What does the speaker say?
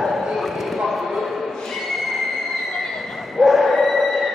Egil Bakkerud.